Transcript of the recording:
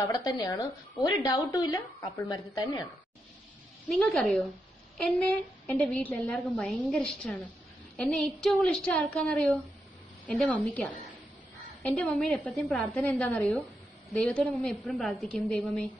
അവിടെ തന്നെയാണ്. ഒരു ഡൗട്ടും ഇല്ല, ആപ്പിൾ മരത്തിൽ തന്നെയാണ്. നിങ്ങൾക്കറിയോ, എന്നെ എന്റെ വീട്ടിലെല്ലാവർക്കും ഭയങ്കര ഇഷ്ടമാണ്. എന്നെ ഏറ്റവും കൂടുതൽ ഇഷ്ടം ആർക്കാന്നറിയോ? എന്റെ മമ്മിക്കാ. എന്റെ മമ്മിയുടെ എപ്പോഴത്തെയും പ്രാർത്ഥന എന്താണെന്നറിയോ? ദൈവത്തോട് മമ്മി എപ്പോഴും പ്രാർത്ഥിക്കും, ദൈവമേ.